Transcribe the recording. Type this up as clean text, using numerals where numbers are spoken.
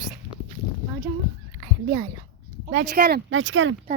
Alacağım mı? Bir alo. Ben çıkarım. Ben çıkarım.